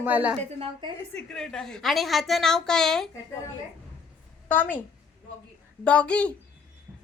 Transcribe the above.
मला. त्याचं नाव काय? सिक्रेट आहे. आणि ह्याचं नाव काय आहे? त्याचं नाव काय? Tommy, doggy.